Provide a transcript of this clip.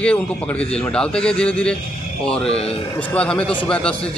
गए, उनको पकड़ के जेल में डालते गए धीरे धीरे। और उसके बाद हमें तो सुबह 10 से।